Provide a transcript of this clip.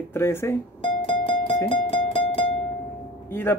13, ¿sí? Y la